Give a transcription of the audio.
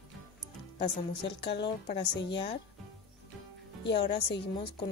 Pasamos el calor para sellar y ahora seguimos con